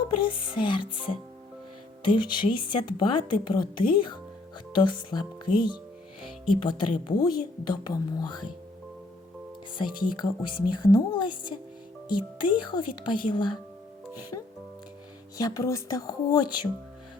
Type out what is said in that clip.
Добре серце. Ти вчишся дбати про тих, хто слабкий і потребує допомоги. Софійка усміхнулася і тихо відповіла. Я просто хочу,